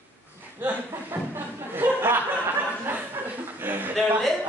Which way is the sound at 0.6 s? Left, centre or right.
Right.